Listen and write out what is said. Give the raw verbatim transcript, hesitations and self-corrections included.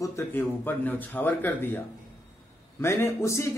पुत्र के ऊपर न्यौछावर कर दिया। मैंने उसी।